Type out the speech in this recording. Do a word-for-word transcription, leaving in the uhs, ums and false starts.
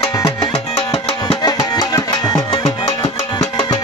(no speech)